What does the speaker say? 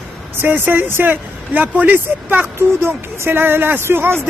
La police est partout, donc c'est l'assurance.